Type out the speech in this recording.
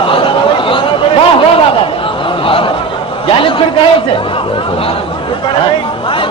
वाह वाह वाह वाह। जालिब फिर कहे इसे।